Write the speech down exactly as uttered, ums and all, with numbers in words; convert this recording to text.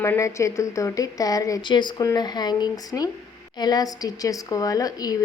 మన చేతులతోటి తయారు చేసుకున్న హ్యాంగింగ్స్ని ఎలా స్టిచ్ చేసుకోవాలో ఈ.